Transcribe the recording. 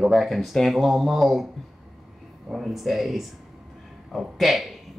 Go back in standalone mode one of these days. Okay.